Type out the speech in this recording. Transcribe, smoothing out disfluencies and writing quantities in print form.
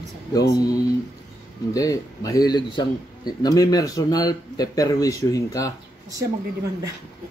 Yung, hindi, mahilig siyang, nami-personal, peperwisyuhin ka. Siya magdidemanda.